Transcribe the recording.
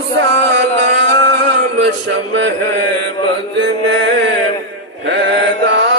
সালাম শমহ বজমে।